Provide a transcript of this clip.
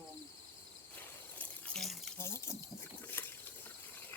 พอแล้ว